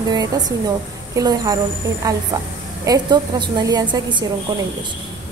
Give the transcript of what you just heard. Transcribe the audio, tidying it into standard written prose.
De beta, sino que lo dejaron en alfa. Esto tras una alianza que hicieron con ellos.